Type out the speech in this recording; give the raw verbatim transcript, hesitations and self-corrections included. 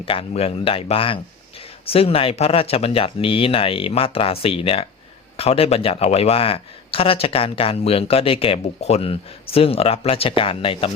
การเมืองใดบ้าง ซึ่งในพระราชบัญญัตินี้ในมาตราสี่เนี่ยเขาได้บัญญัติเอาไว้ว่าข้าราชการการเมืองก็ได้แก่บุคคล ซึ่งรับราชการในตำ